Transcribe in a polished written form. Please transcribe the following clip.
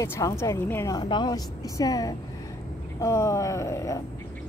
藏在里面了，然后现在。